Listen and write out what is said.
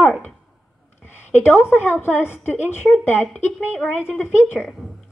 It also helps us to ensure that it may arise in the future.